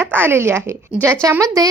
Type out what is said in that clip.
आलेली आहे, ज्याच्यामध्ये.